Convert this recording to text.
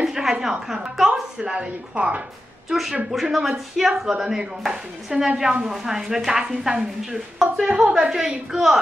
颜值还挺好看的，高起来了一块儿，就是不是那么贴合的那种度。现在这样子好像一个夹心三明治。最后的这一个。